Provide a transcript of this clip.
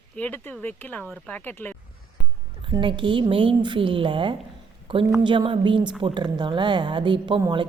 எடுத்து வைக்கலாம் ஒரு பேக்கெட்டில். அன்னைக்கு மெயின் ஃபீல்டில் கொஞ்சமாக பீன்ஸ் போட்டிருந்தோம்ல, அது இப்போ.